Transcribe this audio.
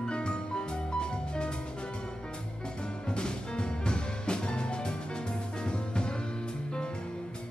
(no speech)